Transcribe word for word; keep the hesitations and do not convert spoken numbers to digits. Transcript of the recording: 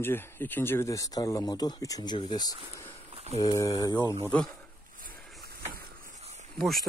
İkinci vites tarla modu, üçüncü vites e, yol modu. Boşta.